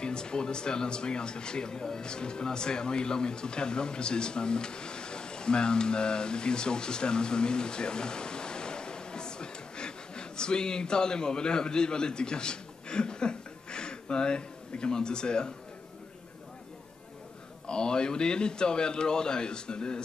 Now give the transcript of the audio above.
Finns både ställen som är ganska trevliga. Jag skulle inte kunna säga något illa om mitt hotellrum precis, men det finns ju också ställen som är mindre trevliga. Swinging Tallinn var väl överdriva lite kanske. Nej, det kan man inte säga. Ja, jo, det är lite av Eldorado här just nu. Det